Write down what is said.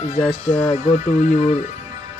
Just go to your